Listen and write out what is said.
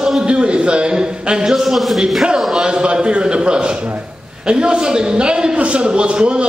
Want to do anything and just wants to be paralyzed by fear and depression. Right. And you know something? 90% of what's going on